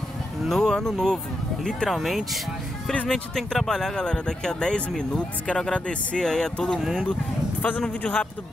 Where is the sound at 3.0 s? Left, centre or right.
Centre.